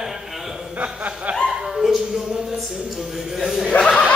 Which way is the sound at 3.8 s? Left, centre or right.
Centre.